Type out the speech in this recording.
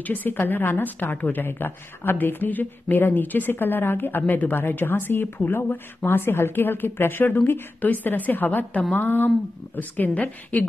नीचे से कलर आना स्टार्ट हो जाएगा। अब देख लीजिए मेरा नीचे से कलर आ गया। अब मैं दोबारा जहां से ये फूला हुआ है वहां से हल्के हल्के प्रेशर दूंगी तो इस तरह से हवा तमाम उसके अंदर एक।